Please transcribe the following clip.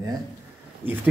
Nie? I w